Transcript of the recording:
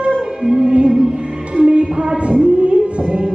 念，未怕此情。